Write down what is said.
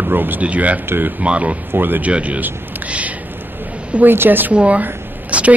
Wardrobes did you have to model for the judges? We just wore street